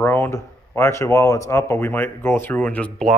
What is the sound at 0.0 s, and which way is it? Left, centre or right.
Speech, centre.